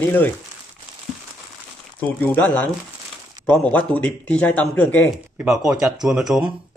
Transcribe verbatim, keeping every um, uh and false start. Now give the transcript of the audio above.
นี้เลย สูตรอยู่ด้านหลัง พร้อมกับวัตถุดิบที่ใช้ตำเครื่องแกงพี่บ่าวก็จัดส่วนผสม